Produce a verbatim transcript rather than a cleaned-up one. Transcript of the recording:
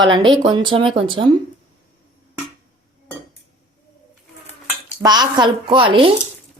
కొంచెమే కొంచెం బాగా కలుపుకోవాలి.